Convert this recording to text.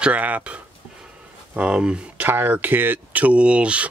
Strap, tire kit, tools.